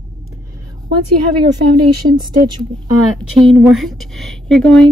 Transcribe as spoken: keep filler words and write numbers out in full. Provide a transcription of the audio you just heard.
Once you have your foundation stitch uh, chain worked, you're going